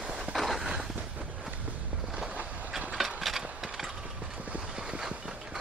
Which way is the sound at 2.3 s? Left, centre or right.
Right.